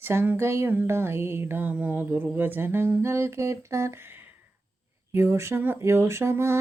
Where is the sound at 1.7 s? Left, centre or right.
Right.